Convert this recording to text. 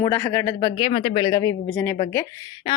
ಮೂಡ ಹಗರಣದ ಬಗ್ಗೆ ಮತ್ತು ಬೆಳಗಾವಿ ವಿಭಜನೆ ಬಗ್ಗೆ.